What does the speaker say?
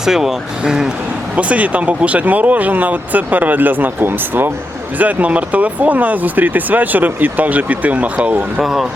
Красиво. Посидіть там, покушать мороженое, це перше для знакомства. Взяти номер телефона, зустрітись вечором і також піти в Махаон. Ага.